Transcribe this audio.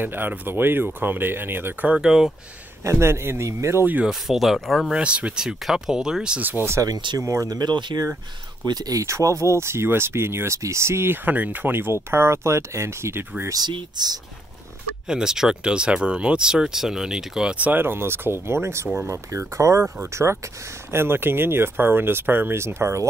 And out of the way to accommodate any other cargo. And then in the middle, you have fold-out armrests with two cup holders, as well as having two more in the middle here with a 12-volt USB and USB-C, 120-volt power outlet, and heated rear seats. And this truck does have a remote start, so no need to go outside on those cold mornings to warm up your car or truck. And looking in, you have power windows, power mirrors, and power